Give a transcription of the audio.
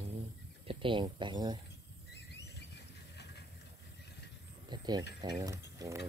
Cá trèn bạn ơi, cá trèn bạn ơi.